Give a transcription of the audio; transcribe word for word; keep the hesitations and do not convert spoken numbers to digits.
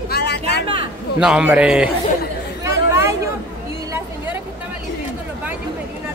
No, hombre. Fui al baño y la señora que estaba limpiando los baños me dio una